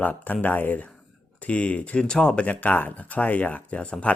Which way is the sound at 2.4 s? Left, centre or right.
Left.